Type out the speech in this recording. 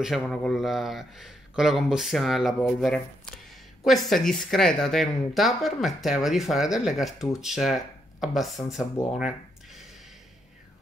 Producevano con la combustione della polvere. Questa discreta tenuta permetteva di fare delle cartucce abbastanza buone.